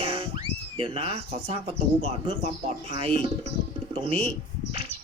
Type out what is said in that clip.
เดี๋ยวนะ ขอสร้างประตูก่อนเพื่อความปลอดภัย ตรงนี้